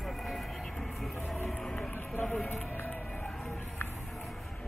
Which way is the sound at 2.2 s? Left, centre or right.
Centre.